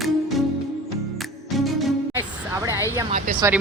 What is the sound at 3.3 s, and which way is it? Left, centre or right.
Speech, right.